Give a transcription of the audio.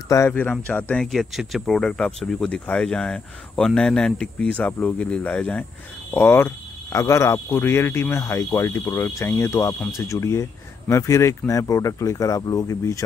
है। फिर हम चाहते हैं कि अच्छे अच्छे प्रोडक्ट आप सभी को दिखाए जाएं और नए नए एंटीक पीस आप लोगों के लिए लाए जाएं। और अगर आपको रियलिटी में high quality product चाहिए तो आप हमसे जुड़िए। मैं फिर एक नए प्रोडक्ट लेकर आप लोगों के बीच।